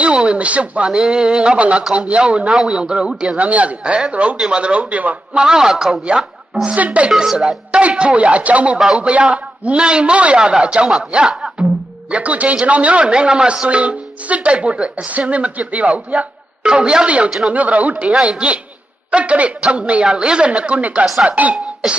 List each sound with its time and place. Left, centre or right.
0.0 s speech: right
0.9 s a sound: centre
2.0 s speech: right
2.5 s a man's voice: centre
2.8 s speech: centre
5.4 s a sound: centre
6.6 s speech: right
7.1 s speech: centre
10.9 s a sound: centre
12.1 s speech: right
18.0 s speech: centre